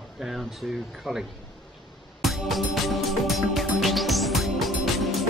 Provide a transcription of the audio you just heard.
Down to Cully.